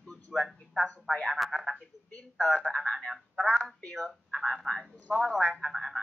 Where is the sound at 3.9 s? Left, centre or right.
Centre.